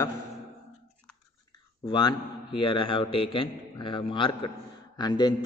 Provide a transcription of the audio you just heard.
1 here I have taken, I have marked, and then.